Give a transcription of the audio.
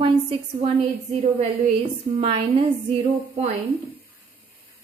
0.6180 value is minus 0.